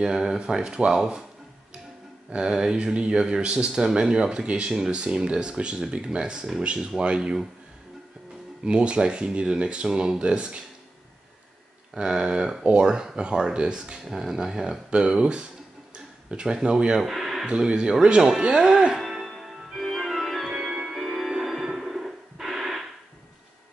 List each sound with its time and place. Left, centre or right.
0.0 s speech: centre
2.3 s speech: centre
8.6 s speech: centre
11.9 s speech: centre
17.0 s a sound: centre
17.5 s speech: centre
18.9 s music: centre
21.6 s a sound: centre